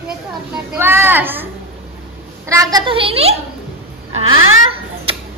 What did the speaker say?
ବାସ୍, ରାଗ ତ ହେଇନି। ଆ।